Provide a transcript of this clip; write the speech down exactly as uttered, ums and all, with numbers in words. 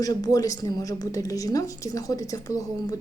Дуже болісний може бути для жінок, які знаходяться в пологовому будинку.